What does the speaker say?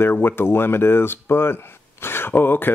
There what the limit is, but oh, okay,